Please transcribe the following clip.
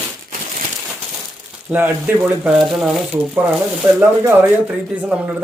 നല്ല അടിപൊളി പാറ്റേൺ ആണ്, സൂപ്പറാണ്. ഇതിപ്പോൾ എല്ലാവർക്കും അറിയാം, 3 പീസ് നമ്മുടെ അടുത്ത്.